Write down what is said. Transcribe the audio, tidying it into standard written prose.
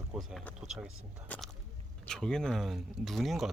곳에 도착했습니다. 저기는 눈인 것.